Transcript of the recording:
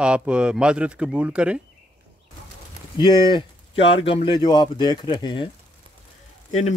आप माज़रत कबूल करें। ये 4 गमले जो आप देख रहे हैं, इनमें।